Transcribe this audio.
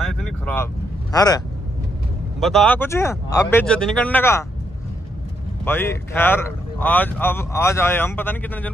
इतनी खराब है रे, बता कुछ, अब बेइज्जती नहीं करने का भाई। खैर आज आए हम, पता नहीं कितने दिन।